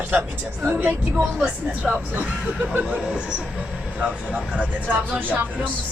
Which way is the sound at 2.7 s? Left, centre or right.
Centre.